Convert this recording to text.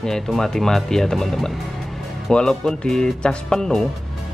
Itu mati-mati ya teman-teman. Walaupun dicas penuh.